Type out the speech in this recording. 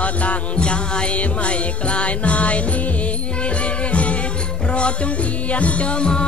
ตั้งใจไม่กลายนายนี้ โปรดจงเขียนจอม.